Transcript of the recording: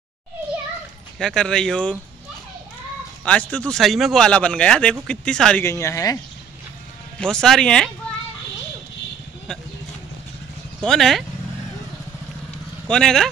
क्या कर रही हो? आज तो तू सही में ग्वाला बन गया। देखो कितनी सारी गैया हैं, बहुत सारी हैं। कौन है, कौन हैगा?